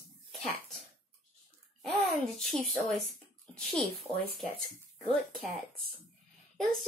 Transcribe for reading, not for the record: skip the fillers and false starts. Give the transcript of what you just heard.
cat. And the chief always gets good cats. It was